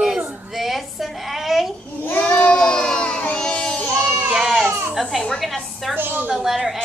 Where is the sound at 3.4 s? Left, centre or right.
Centre.